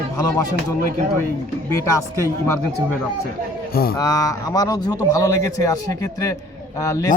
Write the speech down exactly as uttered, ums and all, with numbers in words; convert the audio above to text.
ভালোবাসার জন্যই কিন্তু এই বিয়েটা আজকেই ইমার্জেন্সি হয়ে যাচ্ছে। হ্যাঁ। আহ, আমারও যেহেতু ভালো লেগেছে, আর সেক্ষেত্রে আহ, লেন-